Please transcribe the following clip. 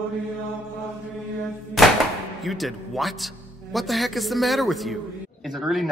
You did what? What the heck is the matter with you? Is it really